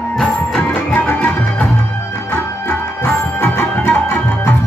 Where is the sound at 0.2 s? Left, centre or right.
Centre.